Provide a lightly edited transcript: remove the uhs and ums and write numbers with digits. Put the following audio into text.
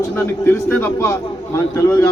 వచ్చిందా నీకు తెలిస్తే తప్ప మనకు తెలియదు.